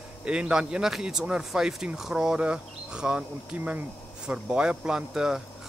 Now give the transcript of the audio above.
En dan enigiets onder 15 grade gaan ontkieming vir baie plante.